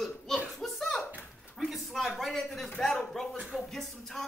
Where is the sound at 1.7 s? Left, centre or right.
Centre.